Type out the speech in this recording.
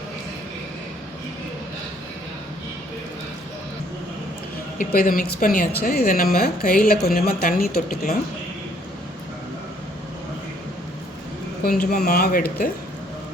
இப்போ இதை மிக்ஸ் பண்ணியாச்சு. இதை நம்ம கையில் கொஞ்சமாக தண்ணி தொட்டுக்கலாம். கொஞ்சமாக மாவு எடுத்து.